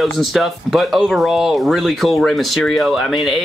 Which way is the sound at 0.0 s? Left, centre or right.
Centre.